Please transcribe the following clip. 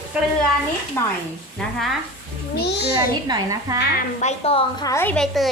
เกลือนิดหน่อยนะคะ มีเกลือนิดหน่อยนะคะ ใบตองค่ะเอ้ยใบเตย